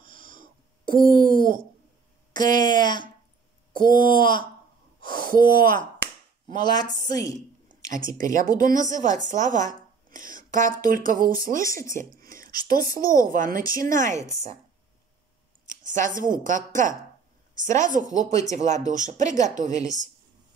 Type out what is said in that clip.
Ку, ке, ко, хо. Молодцы! А теперь я буду называть слова. Как только вы услышите, что слово начинается со звука К, сразу хлопайте в ладоши. Приготовились.